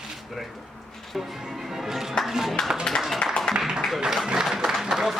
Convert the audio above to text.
Директор.